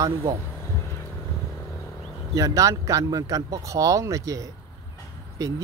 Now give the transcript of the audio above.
นุวงศ์ Yog dab kas moos kas pov khoov no ces pes.